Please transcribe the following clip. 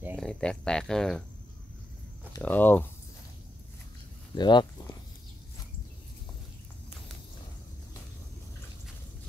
Đấy, tẹt tẹt ha. Ồ. Được.